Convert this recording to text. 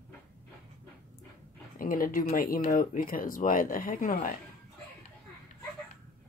I'm gonna do my emote because why the heck not?